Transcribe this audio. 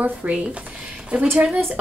For free. If we turn this